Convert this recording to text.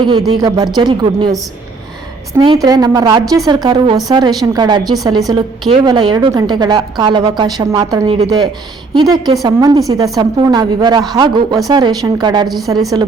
ಇದೀಗ ಭರ್ಜರಿ good news. ಸ್ನೇಹಿತರೆ, ನಮ್ಮ ರಾಜ್ಯ ಸರ್ಕಾರವು ಹೊಸ ರೇಷನ್ ಕಾರ್ಡ್ ಅರ್ಜಿ ಸಲ್ಲಿಸಲು ಕೇವಲ 2 ಗಂಟೆಗಳ ಕಾಲಾವಕಾಶ ಮಾತ್ರ ನೀಡಿದೆ. ಇದಕ್ಕೆ ಸಂಬಂಧಿಸಿದ ಸಂಪೂರ್ಣ ವಿವರ ಹಾಗೂ ಹೊಸ ರೇಷನ್ ಕಾರ್ಡ್ ಅರ್ಜಿ ಸಲ್ಲಿಸಲು.